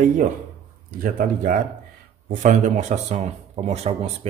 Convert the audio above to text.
Aí, ó, já tá ligado. Vou fazer uma demonstração para mostrar algumas peças.